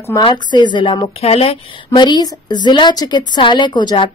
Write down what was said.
मार्ग से जिला मुख्यालय, मरीज जिला चिकित्सालय को जाते।